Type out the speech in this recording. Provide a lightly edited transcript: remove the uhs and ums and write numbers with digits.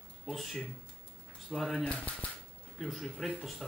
Osim stvaranja ključnih pretpostavki.